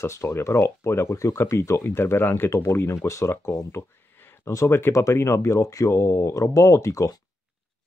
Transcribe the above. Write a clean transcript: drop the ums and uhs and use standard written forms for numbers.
Storia, però poi da quel che ho capito interverrà anche Topolino in questo racconto. Non so perché Paperino abbia l'occhio robotico.